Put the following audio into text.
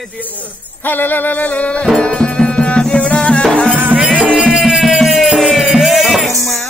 దేవుడా.